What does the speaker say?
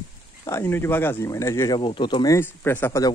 Tá indo devagarzinho, a energia já voltou também. Se precisar fazer algum